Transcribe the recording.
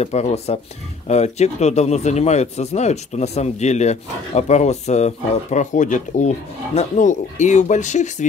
Опороса. Те, кто давно занимаются, знают, что на самом деле опорос проходит и у больших свиней.